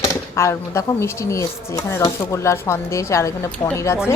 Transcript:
আর দেখো মিষ্টি নিয়ে এসেছে, এখানে রসগোল্লা, সন্দেশ, আর এখানে পনির আছে।